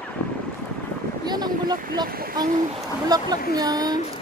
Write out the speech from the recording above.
Yan ang bulaklak niya.